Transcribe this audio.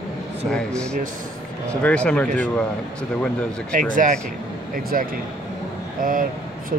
Select Nice. various So very similar to the Windows experience. Exactly. So.